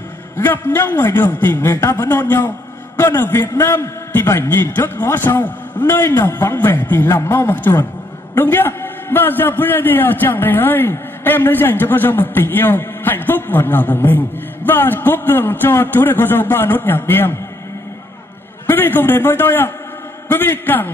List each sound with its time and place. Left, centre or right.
0.4 s a man's voice: left
18.7 s a man's voice: left